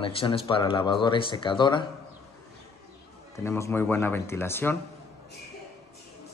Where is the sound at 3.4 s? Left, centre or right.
Centre.